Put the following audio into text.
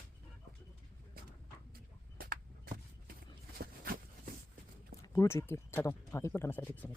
물 주입기 자동. 아, 이걸 하나 사야 되겠습니다.